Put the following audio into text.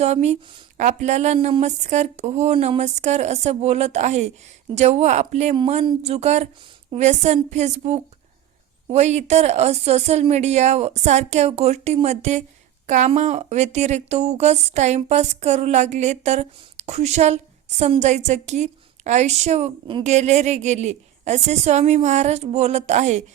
स्वामी आपल्याला नमस्कार हो नमस्कार असं बोलत आहे. जेव्हा आपले मन जुगार, व्यसन, फेसबुक व इतर सोशल मीडिया सारख्या गोष्टीमध्ये कामाव्यतिरिक्त उगाच टाइमपास करू लागले तर खुशाल समजायचं की आयुष्य गेले रे गेले, असे स्वामी महाराज बोलत आहे.